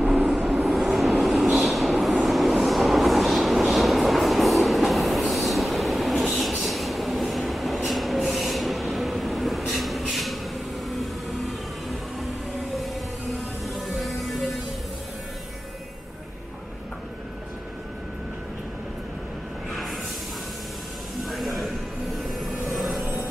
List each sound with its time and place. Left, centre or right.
0.0 s vehicle: centre
0.5 s vehicle: centre
1.2 s train: centre
10.9 s a sound: centre
12.7 s music: centre
19.7 s a sound: centre
21.2 s music: centre
22.3 s vehicle: centre